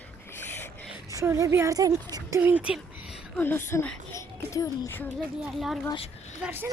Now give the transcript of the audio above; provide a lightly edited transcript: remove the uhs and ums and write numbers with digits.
Şöyle bir yerden çıktım indim. Ondan sonra gidiyorum. Şöyle bir yerler var. Versene.